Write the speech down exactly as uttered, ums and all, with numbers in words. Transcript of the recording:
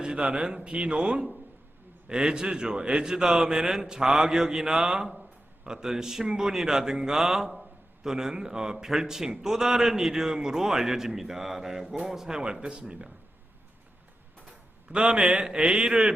알려지다는 be known as죠. as 다음에는 자격이나 어떤 신분이라든가 또는 어, 별칭, 또 다른 이름으로 알려집니다 라고 사용할 때 씁니다. 그 다음에 A를